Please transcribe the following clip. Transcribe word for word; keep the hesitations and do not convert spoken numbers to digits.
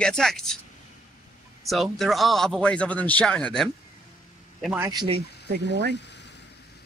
Get attacked. So there are other ways other than shouting at them. They might actually take them away.